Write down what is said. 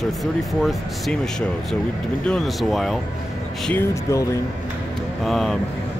Our 34th SEMA show. So we've been doing this a while. Huge building.